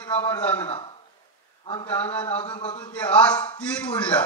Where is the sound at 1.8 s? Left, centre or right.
Centre.